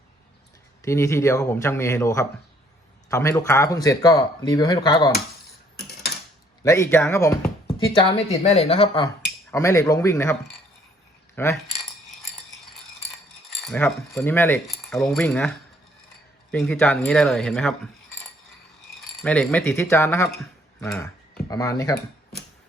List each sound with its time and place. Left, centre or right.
0.8 s speech: centre
6.6 s speech: centre
7.9 s speech: left
9.5 s speech: centre
11.3 s cutlery: centre
13.5 s speech: centre
16.5 s speech: centre
19.2 s speech: centre